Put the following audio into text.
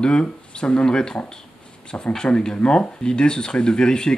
2, ça me donnerait 30. Ça fonctionne également. L'idée, ce serait de vérifier.